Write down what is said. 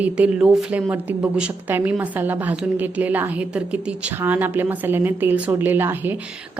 इथे लो फ्लेमवरती बघू शकताय मी मसाला भाजून घेतलेला आहे. तर किती छान आपल्या मसाल्याने तेल सोडलेलं आहे.